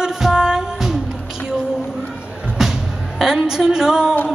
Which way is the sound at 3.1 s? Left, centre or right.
Centre.